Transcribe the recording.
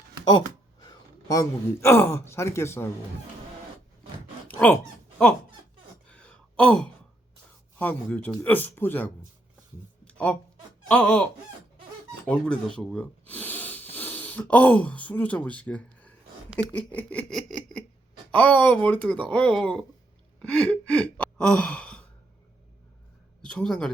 화학무기, 살인가스하고, 화학무기 저기 수포제하고, 얼굴에다 쏘고요. 숨조차 못 쉬게. 머리통에다, 청산가리.